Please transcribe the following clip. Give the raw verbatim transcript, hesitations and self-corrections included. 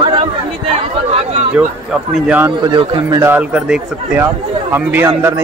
जो अपनी जान को जोखिम में डालकर देख सकते हैं आप। हम भी अंदर नहीं।